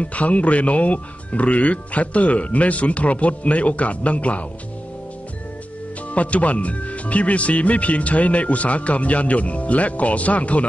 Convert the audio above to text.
ทั้งเรโนลหรือแคลตเตอร์ในสุนทรพจน์ในโอกาสดังกล่าว ปัจจุบัน PVC ไม่เพียงใช้ในอุตสาหกรรมยานยนต์และก่อสร้างเท่านั้น